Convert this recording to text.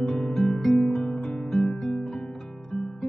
(no speech)